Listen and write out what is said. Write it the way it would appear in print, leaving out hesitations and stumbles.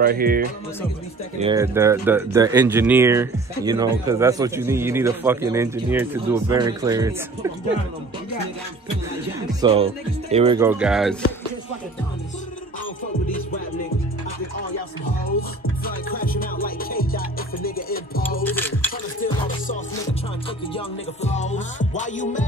Right here. Yeah, the engineer, you know, because that's what you need. You need a fucking engineer to do a bearing clearance. So here we go, guys. Why you mad?